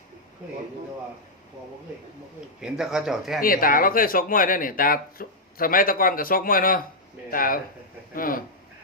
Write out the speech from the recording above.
เคยเห็นอยู่แต่ว่าพอบ่เคย เห็นแต่เขาเจ้าแท่ง นี่ตาเราเคยชกมวยด้วยนี่ตาสมัยแตะกอนก็ชกมวยเนาะตาเออ